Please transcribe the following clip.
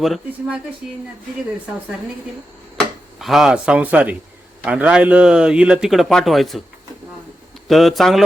बरं. तिची माय कशी आहे ना, तिच्या घरी संसार नाही का तिला? हा, संसार आहे. आणि राहिलं हिला तिकडं पाठवायचं तर चांगलं.